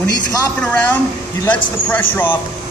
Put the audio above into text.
When he's hopping around, he lets the pressure off.